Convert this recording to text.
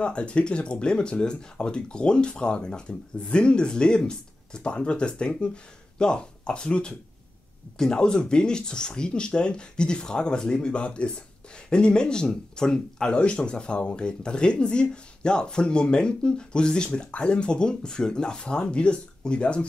Alltägliche Probleme zu lösen, aber die Grundfrage nach dem Sinn des Lebens, das beantwortet das Denken ja, absolut genauso wenig zufriedenstellend wie die Frage, was Leben überhaupt ist. Wenn die Menschen von Erleuchtungserfahrungen reden, dann reden sie ja, von Momenten, wo sie sich mit allem verbunden fühlen und erfahren, wie das Universum